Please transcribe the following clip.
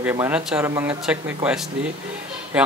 Bagaimana cara mengecek microSD yang